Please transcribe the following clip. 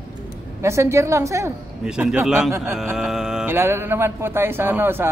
Messenger lang, sir. Messenger lang. Kilala na naman po tayo sa ano, sa